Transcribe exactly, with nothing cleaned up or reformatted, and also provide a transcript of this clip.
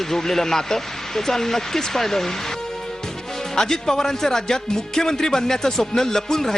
जोडलेलं नातं, त्याचा नक्कीच फायदा होईल. अजित पवारांचं राज्यात मुख्यमंत्री बनण्याचं स्वप्न लपून राहिलं.